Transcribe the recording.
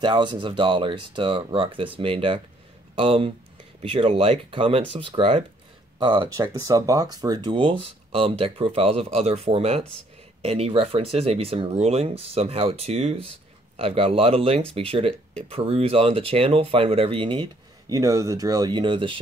Thousands of dollars to rock this Maindeck. Be sure to like, comment, subscribe. Check the sub box for duels, deck profiles of other formats, any references, maybe some rulings, some how-tos. I've got a lot of links. Be sure to peruse on the channel, find whatever you need. You know the drill, you know the